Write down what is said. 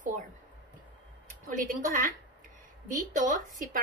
Form. Ulitin ko ha. Dito, si